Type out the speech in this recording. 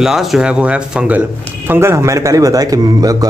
Last जो है वो है फंगल। फंगल मैंने पहले भी बताया कि